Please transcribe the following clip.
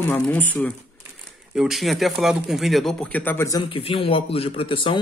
No anúncio eu tinha até falado com o vendedor porque estava dizendo que vinha um óculos de proteção.